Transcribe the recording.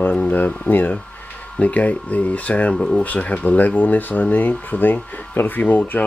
And you know, negate the sound, but also have the levelness I need for the. Got a few more